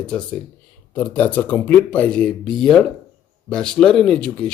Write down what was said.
असेल तर त्याचं कंप्लीट पाहिजे B.Ed, Bachelor in Education.